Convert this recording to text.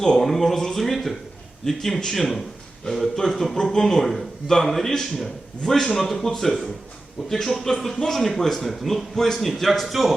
Слово не можу зрозуміти, яким чином той, хто пропонує дане рішення, вийшов на таку цифру. От якщо хтось тут може мені пояснити, ну поясніть, як з цього.